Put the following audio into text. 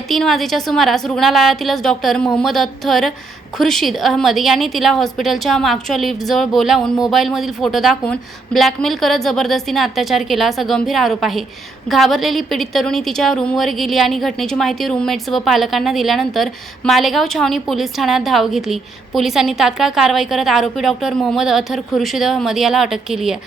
3 वाजेच्या सुमारास रुग्णालयातीलच डॉक्टर मोहम्मद अथर खुर्शीद अहमद यांनी तिला हॉस्पिटलच्या मागच्या लिफ्टजवळ बोलावून मोबाईलमधील फोटो दाखवून ब्लॅकमेल करत जबरदस्तीने अत्याचार केला, असा गंभीर आरोप आहे. घाबरलेली पीडित तरुणी तिच्या रूमवर गेली आणि घटनेची माहिती रूममेट्स व पालकांना दिल्यानंतर मालेगाव छावणी पोलीस ठाण्यात धाव घेतली. पोलिसांनी तात्काळ कारवाई करत आरोपी डॉक्टर मोहम्मद अथर खुर्शीद अहमद याला अटक केली आहे.